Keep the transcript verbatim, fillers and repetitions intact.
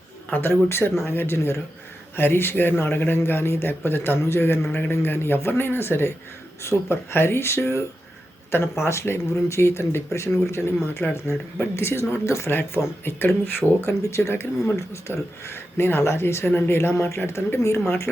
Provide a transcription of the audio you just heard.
అదరగొట్టేశారు నాగార్జున గారు. హరీష్ గారిని అడగడం కానీ, లేకపోతే తనూజ గారిని అడగడం కానీ, ఎవరినైనా సరే సూపర్. హరీష్ తన పాస్ట్ లైఫ్ గురించి, తన డిప్రెషన్ గురించి అని మాట్లాడుతున్నాడు. But this is not the platform. ఇక్కడ మీ షో కనిపించేదాకా మిమ్మల్ని చూస్తారు. నేను అలా చేశానండి, ఇలా మాట్లాడతానంటే మీరు మాట్లాడు.